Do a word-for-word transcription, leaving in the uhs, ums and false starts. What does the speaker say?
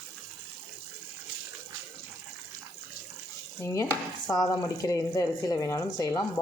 நீங்கள் சாதம் அடிக்கிற எந்த அரிசியில் வேணாலும் செய்யலாம்.